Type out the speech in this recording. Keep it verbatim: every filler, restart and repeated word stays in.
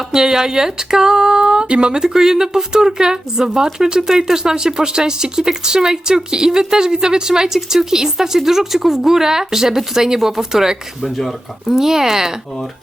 Ostatnie jajeczka! I mamy tylko jedną powtórkę. Zobaczmy, czy tutaj też nam się poszczęści. Kitek, trzymaj kciuki. I wy też, widzowie, trzymajcie kciuki i zostawcie dużo kciuków w górę, żeby tutaj nie było powtórek. Będzie orka. Nie. Orka.